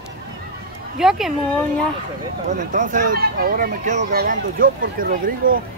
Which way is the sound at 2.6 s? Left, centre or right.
Right.